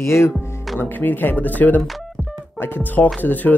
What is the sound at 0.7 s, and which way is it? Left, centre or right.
Speech, left.